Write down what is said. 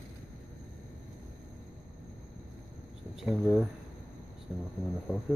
September, this thing will come into focus.